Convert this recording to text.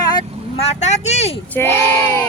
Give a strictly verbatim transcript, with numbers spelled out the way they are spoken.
માતા કી જય.